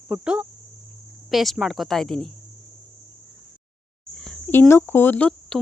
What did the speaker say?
ಹಾಕ್ಬಿಟ್ಟು ಪೇಸ್ಟ್ ಮಾಡ್ಕೋತಾ ಇದ್ದೀನಿ. ಇನ್ನು ಕೂದಲು.